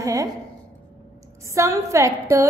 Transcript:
है। Some factor.